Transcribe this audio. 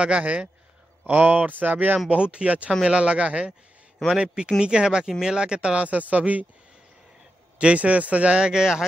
लगा है और साबिया में बहुत ही अच्छा मेला लगा है। माने पिकनिक है, बाकी मेला के तरह से सभी जैसे सजाया गया है।